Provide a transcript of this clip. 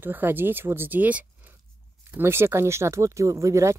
Выходить вот здесь. Мы все, конечно, отводки выбирать.